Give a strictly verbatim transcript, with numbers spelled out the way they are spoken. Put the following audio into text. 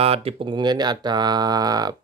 Di punggungnya ini ada.